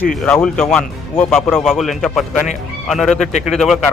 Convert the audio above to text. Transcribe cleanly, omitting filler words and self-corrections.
राहुल चव्हाण व बापूराव बागुल यांच्या पथकाने अनरद टेकडीजवळ.